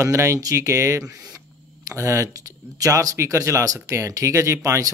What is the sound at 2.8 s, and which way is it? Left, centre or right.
Speech, right.